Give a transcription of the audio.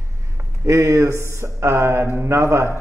Is another